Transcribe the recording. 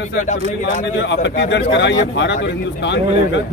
शरजील इमाम ने जो आपत्ति दर्ज कराई है भारत और हिंदुस्तान को लेकर।